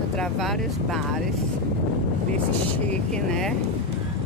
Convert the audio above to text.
Encontrar vários bares desse chique, né?